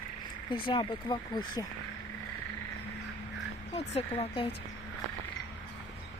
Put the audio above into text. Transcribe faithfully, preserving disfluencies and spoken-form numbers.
Жаби квакухи. Оце квакають.